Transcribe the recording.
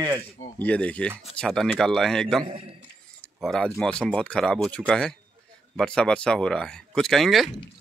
ये देखिए छाता निकाल रहे हैं एकदम। और आज मौसम बहुत ख़राब हो चुका है, वर्षा वर्षा हो रहा है। कुछ कहेंगे?